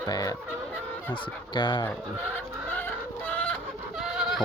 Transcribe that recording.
8 59